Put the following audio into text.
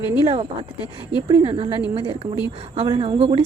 வெண்ணிலாவை பார்த்துட்டேன், எப்படி நான் நல்லா நிம்மதியாக இருக்க முடியும்? அவளை நான் உங்கள் கூட.